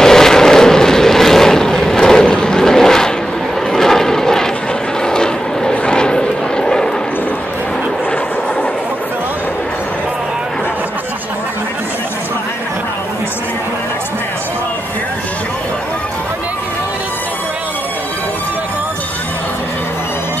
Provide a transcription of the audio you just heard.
Carnegie really doesn't mess around when it comes to like all the.